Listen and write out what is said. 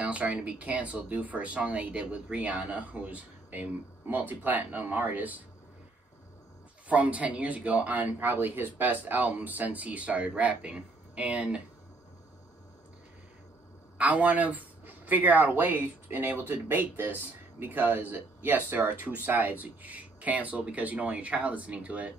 Now starting to be canceled due for a song that he did with Rihanna, who's a multi-platinum artist from 10 years ago on probably his best album since he started rapping. And I want to figure out a way and able to debate this because, yes, there are two sides. Cancel because you don't want your child listening to it.